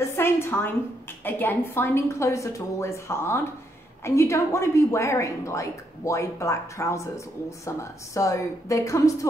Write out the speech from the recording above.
At the same time, again, finding clothes at all is hard, and you don't want to be wearing like wide black trousers all summer. So there comes to